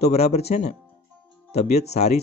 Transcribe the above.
તો બરાબર છે ને? તબિયત સારી?